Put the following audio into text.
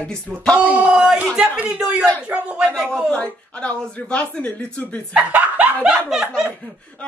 This, you're tapping. Oh, you definitely know you're in trouble when they go. Like, and I was reversing a little bit. My dad was like,